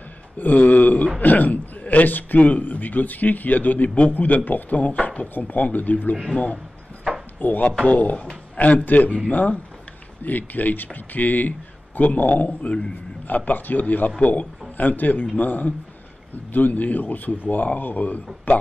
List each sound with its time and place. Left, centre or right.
0.4 s a man's voice: left
5.4 s a man's voice: left
6.3 s speech: left
7.3 s speech: left
7.6 s speech: left
8.8 s a man's voice: left